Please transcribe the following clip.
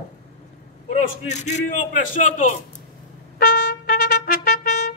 Προσκλητήριο πεσόντων.